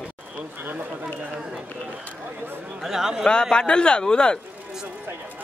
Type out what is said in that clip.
पाटिल साहब उधर।